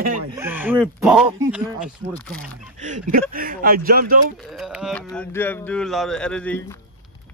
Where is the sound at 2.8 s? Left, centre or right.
Right.